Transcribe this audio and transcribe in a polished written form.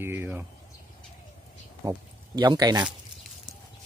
Một giống cây nào.